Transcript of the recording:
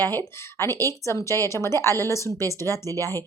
आहेत आणि 1 चमचा याच्यामध्ये आलं लसूण पेस्ट घातलेली आहे.